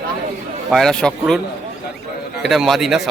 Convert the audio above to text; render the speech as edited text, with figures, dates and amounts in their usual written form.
পায়রা শখ করুন। এটা মাদি না?